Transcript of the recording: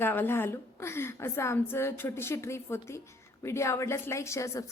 गावाला आलो. असं आमचं छोटीशी ट्रिप होती. व्हिडिओ आवडल्यास like, share, subscribe.